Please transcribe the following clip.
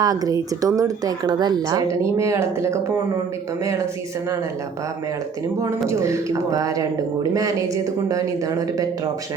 ആഗ്രഹിച്ചിട്ടൊന്നും എടുത്തേക്കണതല്ല. ചേട്ടൻ ഈ മേളത്തിലൊക്കെ പോകണോണ്ട് ഇപ്പം മേളം സീസൺ ആണല്ലോ. അപ്പം മേളത്തിനും പോകണം, ജോലിക്കും പോകണം. അപ്പം രണ്ടും കൂടി മാനേജ് ചെയ്ത് കൊണ്ടുപോകാൻ ഇതാണ് ഒരു ബെറ്റർ ഓപ്ഷൻ.